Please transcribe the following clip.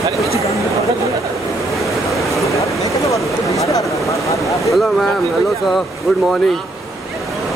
Hello ma'am, hello sir, good morning.